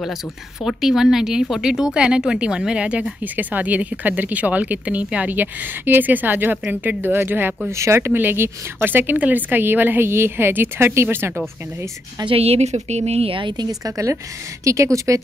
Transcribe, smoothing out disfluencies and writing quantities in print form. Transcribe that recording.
वाला सूट 4199, 42 का है ना, 21 में रह जाएगा। इसके साथ ये देखिए खद्दर की शॉल कितनी प्यारी है। ये इसके साथ जो है प्रिंटेड जो है आपको शर्ट मिलेगी। और सेकंड कलर इसका ये वाला है, ये है जी 30% ऑफ के अंदर। इस अच्छा ये भी 50 में ही है I think इसका कलर, ठीक है। कुछ पे।